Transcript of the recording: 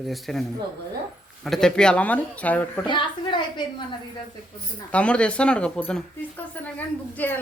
తెస్తే నేను అంటే తెప్పియాలా మరి చాయ్ పెట్టుకుంటా? గ్యాస్ కూడా అయిపోయింది మనది ఈరోజు పొద్దున. తమ్ముడు తెస్తాడు కదా పొద్దున. తీసుకొస్తున్నా కానీ బుక్ చేయాలి.